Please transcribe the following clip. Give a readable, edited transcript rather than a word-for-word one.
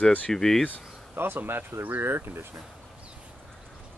SUVs. It's also matched with a rear air conditioner.